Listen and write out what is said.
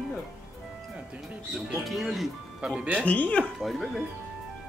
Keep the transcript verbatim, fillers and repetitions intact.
Não, tem leite. Um pouquinho ali. Pra beber? Pouquinho? Pode beber.